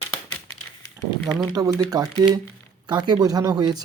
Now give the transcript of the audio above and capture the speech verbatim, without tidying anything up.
গানটা বলতে কাকে কাকে বোঝানো হয়েছে?